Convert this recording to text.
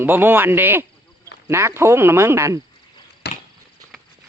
บ่ม่วนเด้ นักพุงนะมึงนั่น